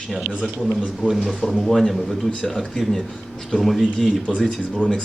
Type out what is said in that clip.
Незаконними збройними формуваннями ведуться активні штурмові дії позицій збройних.